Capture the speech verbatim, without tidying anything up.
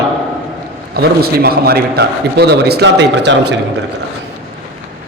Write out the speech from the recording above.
அவர் முஸ்லீமாக மாறிவிட்டார். இப்போது அவர் இஸ்லாத்தை பிரச்சாரம் செய்து கொண்டிருக்கிறார்.